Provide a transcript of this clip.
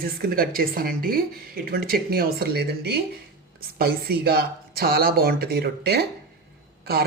Pieces కింద cut చేశానండి. ఎటువంటి చట్నీ అవసరం లేదండి. స్పైసీగా చాలా బాగుంటుంది ఈ రొట్టె. కారం.